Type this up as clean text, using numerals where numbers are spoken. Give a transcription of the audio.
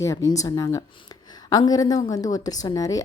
அப்படின்னு சொன்னாங்க. அங்கே இருந்தவங்க வந்து ஒருத்தர் சொன்னார்.